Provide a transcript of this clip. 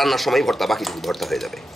রান্নার সময় ভর্তা বাকিটুকু ভর্তা হয়ে যাবে।